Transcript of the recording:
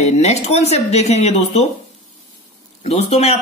Next concept देखेंगे दोस्तों। मैं।